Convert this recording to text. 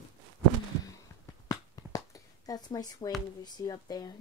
That's my swing, if you see up there.